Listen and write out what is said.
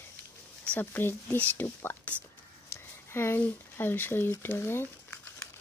Separate these two parts, and I will show you to again.